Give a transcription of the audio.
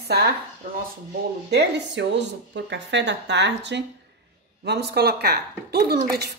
Para o nosso bolo delicioso para o café da tarde. Vamos colocar tudo no liquidificador.